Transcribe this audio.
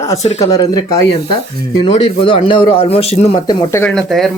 ಹಸಿರು ಕಲರ್ ಅಂದ್ರೆ ಕಾಯಿ ಅಂತ. ನೀವು ನೋಡಿರ್ಬೋದು, ಅಣ್ಣವರು ಆಲ್ಮೋಸ್ಟ್ ಇನ್ನು ಮತ್ತೆ ಮೊಟ್ಟೆಗಳನ್ನ ತಯಾರು.